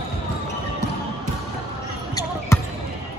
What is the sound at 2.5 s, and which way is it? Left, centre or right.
Basketball bounce, centre.